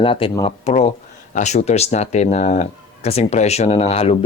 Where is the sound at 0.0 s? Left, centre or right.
Left.